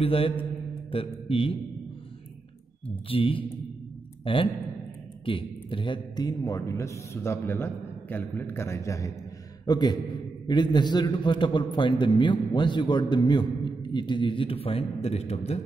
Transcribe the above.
आहेत? तर E, G and के. तर ह्या तीन मॉड्युलससुद्धा आपल्याला कॅल्क्युलेट करायचे आहेत. Okay, it is necessary to first of all find the mu. Once you got the mu, it is easy to find the rest of the.